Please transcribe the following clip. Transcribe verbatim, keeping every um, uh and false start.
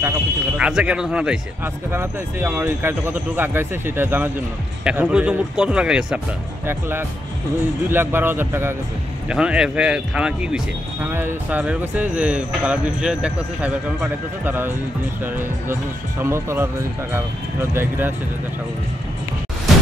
টাকা পয়সা ফেরত। আজকে কেন থানাতে আইছে? আজকে থানাতে এসে আমার এই কাজটা কতটুকু আগাইছে সেটা জানার জন্য। এখন পর্যন্ত মোট কত টাকা গেছে আপনার? এক লাখ দুই লাখ বারো হাজার টাকা গেছে। এখন এফ থানা কি কইছে? থানায় স্যারের কাছে যে তারা বিষয়ে দেখতেছে, সাইবার ক্রাইমে পাঠাইতেছে, তারা এই জিনিসটা যত সম্ভব তারা টাকা ফেরত দেয় কিনা সেটা চেষ্টা করবে।